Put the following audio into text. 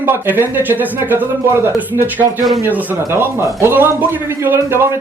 Bak Efe'nin de çetesine katılın bu arada. Üstünde çıkartıyorum yazısını, tamam mı? O zaman bu gibi videoların devam.